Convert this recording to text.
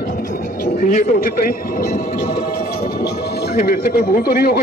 ये तो उचित नहीं। कहीं मेरे से कोई भूल तो नहीं हो गई?